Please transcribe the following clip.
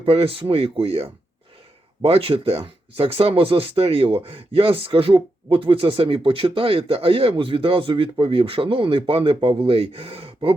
Пересмикує. Бачите? Так само застаріло. Я скажу, от ви це самі почитаєте, а я йому відразу відповім. Шановний пане Павлей, про